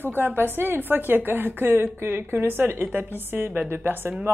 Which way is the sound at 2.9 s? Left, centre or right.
Right.